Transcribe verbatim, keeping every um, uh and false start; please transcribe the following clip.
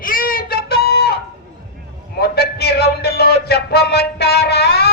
ఈ జత మొదటి రౌండ్ లో చెప్పమంటారా?